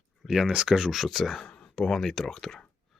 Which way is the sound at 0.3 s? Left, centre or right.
Centre.